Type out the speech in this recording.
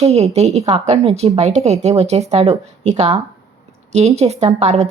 అయితే ఇక అక్కడి నుంచి బయటకైతే వచ్చేస్తాడు. ఇక ఏం చేస్తాం పార్వతి?